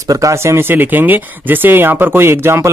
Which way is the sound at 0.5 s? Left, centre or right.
Right.